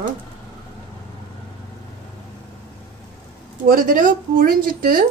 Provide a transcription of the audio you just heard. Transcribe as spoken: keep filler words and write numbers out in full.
ஒரு தடவை புழிஞ்சிட்டு.